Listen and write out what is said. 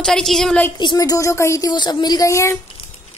सारी चीज़ें लाइक इसमें जो जो कही थी वो सब मिल गई हैं।